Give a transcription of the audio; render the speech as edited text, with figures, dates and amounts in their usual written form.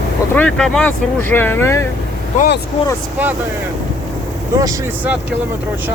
Котрий КАМАЗ ружений, то скорость падає до 60 км в час.